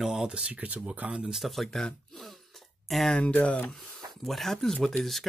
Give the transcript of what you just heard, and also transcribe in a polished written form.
All the secrets of Wakanda and stuff like that. And what happens, what they discover.